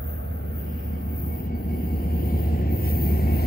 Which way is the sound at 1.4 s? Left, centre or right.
Left.